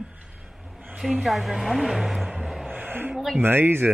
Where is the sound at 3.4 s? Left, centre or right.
Right.